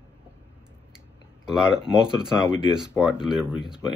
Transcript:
Most of the time we did Spark deliveries, but